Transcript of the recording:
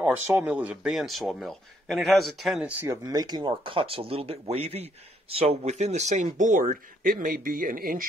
Our sawmill is a bandsaw mill, and it has a tendency of making our cuts a little bit wavy. So within the same board, it may be an inch.